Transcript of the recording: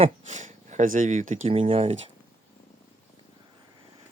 Хазяїв такі міняють.